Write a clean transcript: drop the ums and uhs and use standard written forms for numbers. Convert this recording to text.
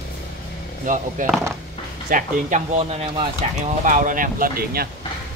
Rồi ok. Sạc điện 100V anh em ơi, sạc em không có bao đâu anh em, lên điện nha.